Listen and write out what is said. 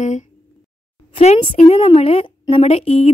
Friends, ഇന്ന് നമ്മൾ നമ്മുടെ ഈദ്